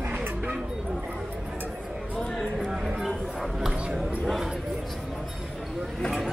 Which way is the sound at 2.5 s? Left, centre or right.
Centre.